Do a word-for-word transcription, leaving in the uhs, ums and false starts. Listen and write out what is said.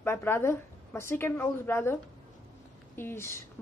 My brother, my second oldest brother, is.